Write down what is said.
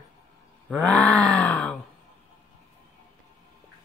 Wow.